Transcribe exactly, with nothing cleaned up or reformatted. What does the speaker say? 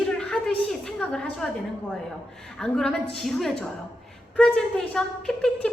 하듯이 생각을 하셔야 되는 거예요. 안 그러면 지루해져요. 프레젠테이션 PPT.